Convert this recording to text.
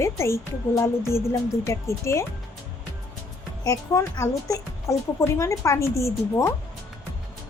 তাই একটু গোল আলু দিয়ে দিলাম দুইটা কেটে। এখন আলুতে অল্প পরিমাণে পানি দিয়ে দিব।